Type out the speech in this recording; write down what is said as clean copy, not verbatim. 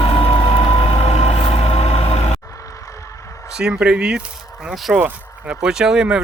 Всім привіт! Ну що, почали ми.